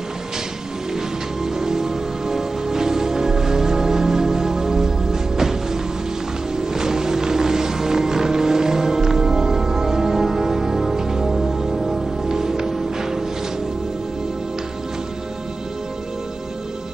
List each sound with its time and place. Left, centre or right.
1.4 s music: centre
12.3 s music: centre